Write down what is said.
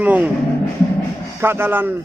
Mong kahtalan.